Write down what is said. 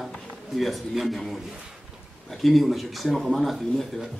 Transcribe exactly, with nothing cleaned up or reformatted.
Ile asilimia mia moja, lakini unachokisema kwa maana asilimia.